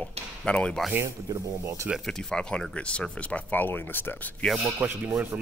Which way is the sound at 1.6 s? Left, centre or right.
Right.